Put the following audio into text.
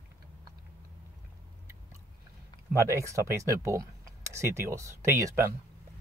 De hade extrapris nu på Citygross, 10 spänn.